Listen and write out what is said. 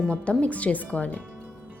మొత్తం మిక్స్ చేసుకోవాలి.